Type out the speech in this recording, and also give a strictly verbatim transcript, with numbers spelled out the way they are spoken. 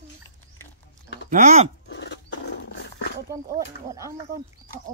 ណា អូនកូនអូនអូនអស់មកកូន។